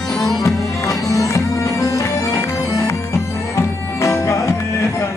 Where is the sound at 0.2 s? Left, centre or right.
Left.